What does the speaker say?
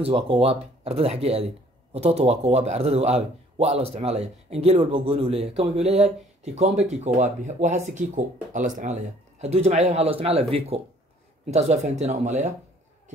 Wako wapi? Ardada xaggee aadeen? Watoto wako wapi? Ardada waa aabe? Waa loo isticmaalaya. Ngeli walba gooni uu leeyahay. Kan wuxuu leeyahay kikombe kiko wapi? Waxaasi kiko aa loo isticmaalaya. Hadduu jamc yahay, waxaa loo isticmaalaya viko. Intaas waa fahanteena umaleeya.